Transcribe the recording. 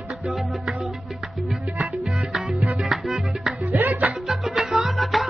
बिका न था, जब तक बिका न था।